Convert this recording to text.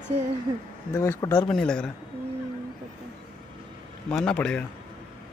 देखो इसको डर भी नहीं लग रहा, मानना पड़ेगा।